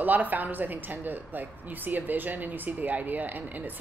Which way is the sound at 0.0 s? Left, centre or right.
Right.